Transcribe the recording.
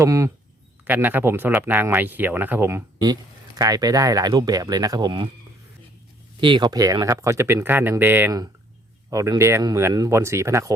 ชม กันนะครับผมสำหรับนางไหมเขียวนะครับผมนี้กลายไปได้หลายรูปแบบเลยนะครับผม ที่เขาแผงนะครับเขาจะเป็นก้านแดงๆออกแดงๆเหมือนบอนสีพระนคร